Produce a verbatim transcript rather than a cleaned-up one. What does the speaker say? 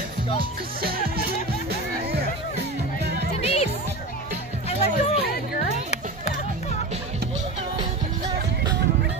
Denise! I let go, girl.